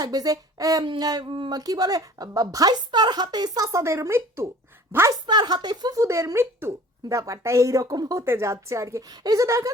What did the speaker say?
থাকবে যে কি বলে, ভাইস্তার হাতে চাচাদের মৃত্যু, ভাইস্তার হাতে ফুফুদের মৃত্যু, ব্যাপারটা এইরকম হতে যাচ্ছে আর কি। এই যে দেখেন।